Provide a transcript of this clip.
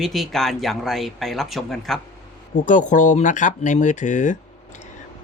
วิธีการอย่างไรไปรับชมกันครับ Google Chrome นะครับในมือถือ